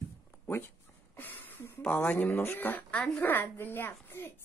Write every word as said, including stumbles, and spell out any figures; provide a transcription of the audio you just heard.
Ой, упала немножко. Она для.